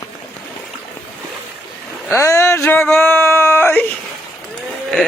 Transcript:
এ সগই।